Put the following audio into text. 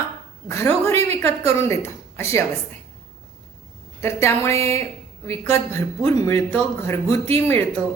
घरोघरी विकत करून देतात अशी अवस्था आहे. तर त्यामुळे विकत भरपूर मिळतं, घरगुती मिळतं.